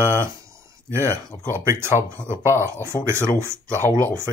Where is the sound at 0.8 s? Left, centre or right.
Right.